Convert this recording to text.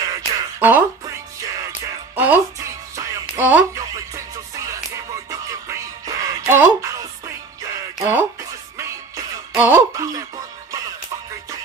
Oh. Oh. Oh. Oh. Oh. Oh.